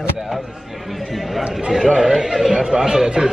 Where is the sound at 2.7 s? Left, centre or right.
Centre.